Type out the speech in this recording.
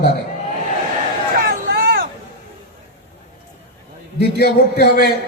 দ্বিতীয় ভোটটি হবে।